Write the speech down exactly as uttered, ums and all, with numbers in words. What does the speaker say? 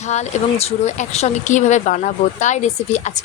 ঝাল এবং ঝুড়ো একসঙ্গে কীভাবে বানাবো তাই রেসিপি আজকে।